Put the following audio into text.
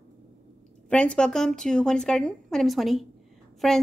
Friends, welcome to Juani's Garden. My name is Juani. Friends,